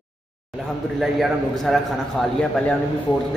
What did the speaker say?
अल्हम्दुलिल्लाह यार हम लोग सारा खाना खा लिया। पहले हमने भी फोर्थ।